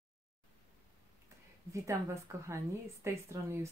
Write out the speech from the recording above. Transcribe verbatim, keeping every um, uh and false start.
Witam Was, kochani, z tej strony Justyna.